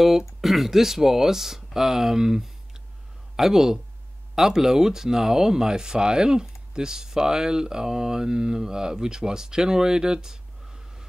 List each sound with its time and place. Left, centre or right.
0.0 s speech: centre